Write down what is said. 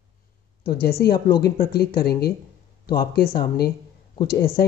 तो जैसे ही आप लॉगिन पर क्लिक करेंगे तो आपके सामने कुछ ऐसा।